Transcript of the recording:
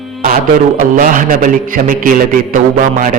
ಆದರೂ ಅಲ್ಲಾಹನ ಬಳಿ ಕ್ಷಮೆ ಕೇಳದೆ ತೌಬಾ.